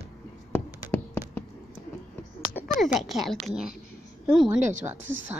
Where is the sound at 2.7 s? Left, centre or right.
Left.